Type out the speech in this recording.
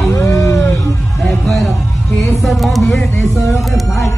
Bueno, que eso no viene, eso es lo que falta.